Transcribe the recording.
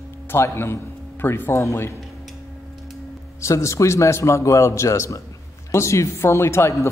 Tighten them pretty firmly so the SqueezeMAX will not go out of adjustment. Once you've firmly tightened the